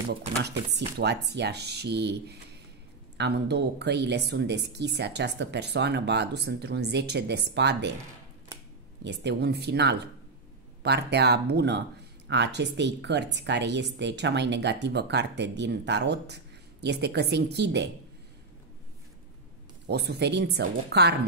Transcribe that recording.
Vă cunoașteți situația și amândouă căile sunt deschise. Această persoană v-a adus într-un 10 de spade. Este un final. Partea bună a acestei cărți, care este cea mai negativă carte din tarot, este că se închide o suferință, o karmă.